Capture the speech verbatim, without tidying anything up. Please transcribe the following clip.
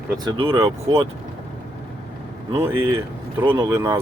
Процедури, обход. Ну і тронули нас.